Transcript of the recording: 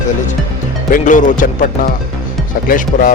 Bengaluru, Channapatna, Sakleshpur.